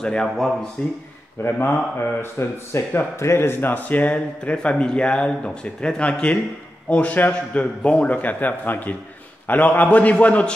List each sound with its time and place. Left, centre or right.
0.0 s speech: centre
1.4 s a man's voice: left; by 10.5 s centre